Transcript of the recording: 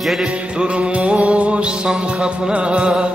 Gelip durmuşsam kapına.